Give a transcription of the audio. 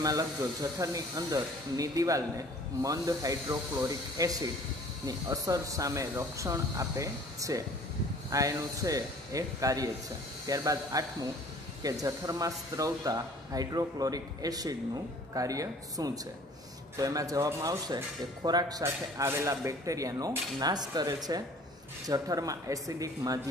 એમાં લખજો, જઠરની અંદરની દિવાલને મંદ હાઇડ્રોક્લોરિક એસિડની અસર સામે રક્ષણ આપે છે. આ એનું છે એ કાર્ય છે. ત્યારબાદ આઠમું કે જઠરમાં સ્ત્રવતા હાઇડ્રોક્લોરિક એસિડનું કાર્ય શું છે? તો એમાં જવાબમાં આવશે કે ખોરાક સાથે આવેલા બેક્ટેરિયાનો નાશ કરે છે, જઠરમાં એસિડિક માધ્યમ.